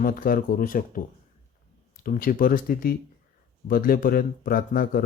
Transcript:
चमत्कार करू शकतो. तुमची परिस्थिती बदलेपर्यंत प्रार्थना करत.